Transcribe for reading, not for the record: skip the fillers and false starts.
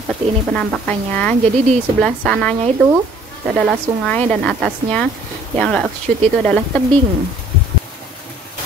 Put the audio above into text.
Seperti ini penampakannya. Jadi di sebelah sananya itu adalah sungai dan atasnya yang nggak shoot itu adalah tebing.